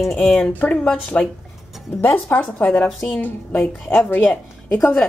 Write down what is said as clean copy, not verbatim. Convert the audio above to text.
And pretty much like the best power supply that I've seen like ever yet. It comes in at